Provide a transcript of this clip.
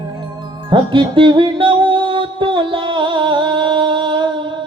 हा किती विनवू तुला.